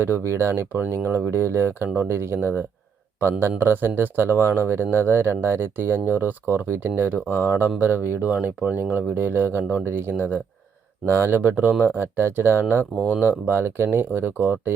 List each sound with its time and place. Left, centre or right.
0.0 s speech: right
11.9 s speech: right